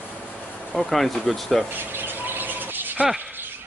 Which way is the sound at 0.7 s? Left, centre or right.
Centre.